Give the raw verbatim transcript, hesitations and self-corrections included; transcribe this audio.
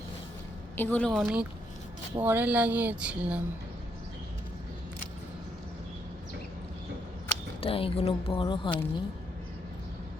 এগুলো অনেক পরে লাগিয়েছিলাম, তাই এগুলো বড় হয়নি।